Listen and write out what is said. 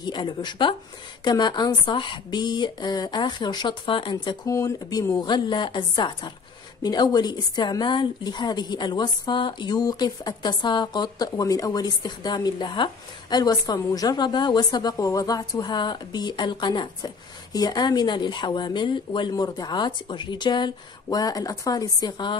العشبة. كما أنصح بآخر شطفة أن تكون بمغلى الزعتر. من أول استعمال لهذه الوصفة يوقف التساقط، ومن أول استخدام لها. الوصفة مجربة وسبق ووضعتها بالقناة. هي آمنة للحوامل والمرضعات والرجال والأطفال الصغار.